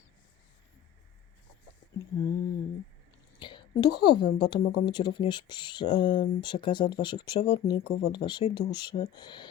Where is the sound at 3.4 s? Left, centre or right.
Centre.